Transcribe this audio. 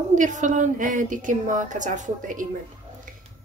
وندير flan عادي كما كتعرفوا دائما.